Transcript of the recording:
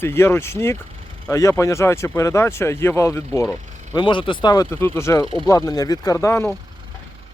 Є ручник, є понижаюча передача, є вал відбору. Ви можете ставити тут уже обладнання від кардану.